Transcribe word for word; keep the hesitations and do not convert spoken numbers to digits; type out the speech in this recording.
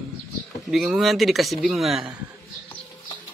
Bingung-bingung nanti dikasih bingung ah.